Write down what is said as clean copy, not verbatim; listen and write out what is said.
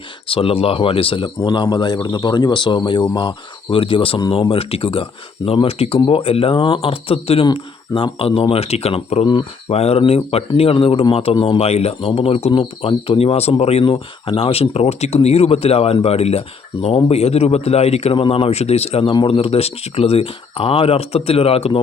സ്വല്ലല്ലാഹു അലൈഹി വസല്ലം. മൂന്നാമതായി അവിടുന്ന് പറഞ്ഞു, വസോമ യൗമ, ഒരു ദിവസം നോമ്പനുഷ്ഠിക്കുക. നോമ്പനുഷ്ഠിക്കുമ്പോൾ എല്ലാ അർത്ഥത്തിലും നാം അത് നോമ്പനുഷ്ഠിക്കണം. വെറും വയറിന് പട്ടിണി കിടന്നുകൊണ്ട് മാത്രം നോമ്പായില്ല. നോമ്പ് നോൽക്കുന്നു, തോന്നിവാസം പറയുന്നു, അനാവശ്യം പ്രവർത്തിക്കുന്നു, ഈ രൂപത്തിലാവാൻ പാടില്ല. നോമ്പ് ഏത് രൂപത്തിലായിരിക്കണമെന്നാണ് വിശുദ്ധ ഇസ്ലാം നമ്മോട് നിർദ്ദേശിച്ചിട്ടുള്ളത്. ആ ഒരു അർത്ഥത്തിൽ ഒരാൾക്ക്.